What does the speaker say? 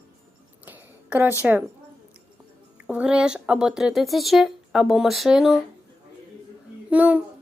Короче, виграєш або 3000, або машину. Ну,